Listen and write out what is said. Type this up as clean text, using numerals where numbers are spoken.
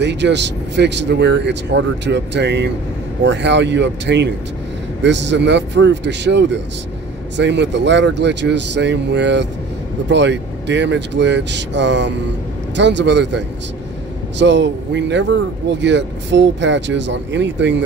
They just fix it to where it's harder to obtain or how you obtain it. This is enough proof to show this. Same with the ladder glitches, same with the probably damage glitch, tons of other things. So we never will get full patches on anything.